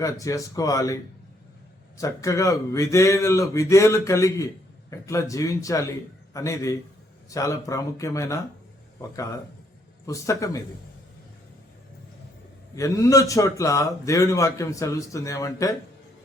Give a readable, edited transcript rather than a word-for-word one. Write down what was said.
చేసుకోవాలి, చక్కగా విధేయులు కలిగి ఎట్లా జీవించాలి అనేది చాలా ప్రాముఖ్యమైన ఒక పుస్తకం ఇది. ఎన్నో చోట్ల దేవుని వాక్యం సెలవిస్తుంది ఏమంటే,